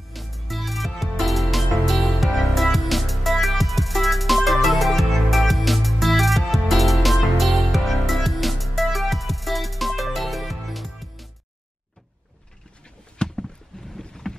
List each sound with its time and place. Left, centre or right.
0.1 s music: centre
13.2 s a sound: left
13.9 s boat: centre